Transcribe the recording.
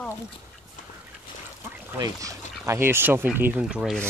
Wait, I hear something even greater.